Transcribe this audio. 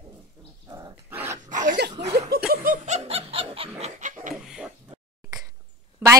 Bye.